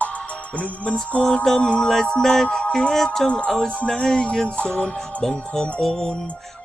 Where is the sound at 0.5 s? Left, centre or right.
Left.